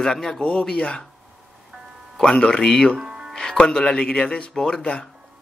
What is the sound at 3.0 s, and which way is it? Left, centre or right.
Music, centre.